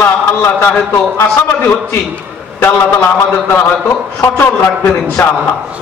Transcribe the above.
আল্লাহ চাহে তো আশাবাদী হচ্ছি যে আল্লাহ তাআলা আমাদের দ্বারা হয়তো সচল রাখবেন ইনশাআল্লাহ।